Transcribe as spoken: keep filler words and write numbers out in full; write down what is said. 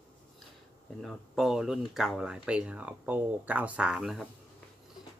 เป็น Oppo รุ่นเก่าหลายปีนะครับ Oppo เก้าสาม นะครับ